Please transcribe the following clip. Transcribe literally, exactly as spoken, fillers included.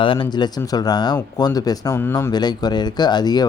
பதினஞ்சு லட்சம் சொல்கிறாங்க. உட்காந்து பேசினா இன்னும் விலை குறையிறதுக்கு அதிக.